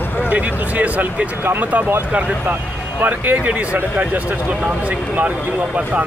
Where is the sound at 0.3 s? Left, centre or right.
Right.